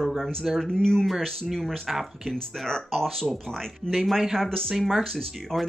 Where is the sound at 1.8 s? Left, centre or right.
Centre.